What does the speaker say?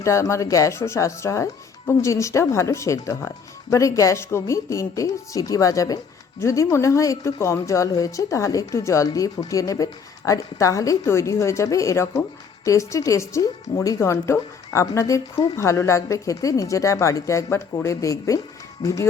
এটা আমার গ্যাসও সাশ্রয় হয় এবং জিনিসটাও ভালো সেদ্ধ হয়। এবারে গ্যাস কমিয়ে 3টে সিটি বাজাবেন। যদি মনে হয় একটু কম জল হয়েছে তাহলে একটু জল দিয়ে ফুটিয়ে নেবেন, আর তাহলেই তৈরি হয়ে যাবে এরকম টেস্টি টেস্টি মুড়ি ঘন্ট। আপনাদের খুব ভালো লাগবে খেতে, নিজেরা বাড়িতে একবার করে দেখবেন। ভিডিও।